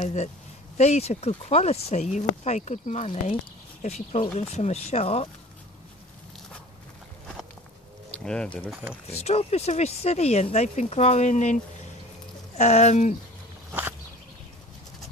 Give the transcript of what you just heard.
That these are good quality. You would pay good money if you bought them from a shop. Yeah, they look healthy. Strawberries are resilient. They've been growing in.